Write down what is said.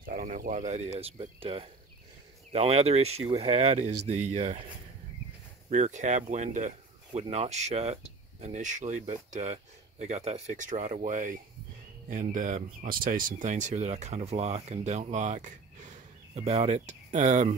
I don't know why that is, but the only other issue we had is the rear cab window would not shut initially, but they got that fixed right away. And I'll just tell you some things here that I kind of like and don't like about it.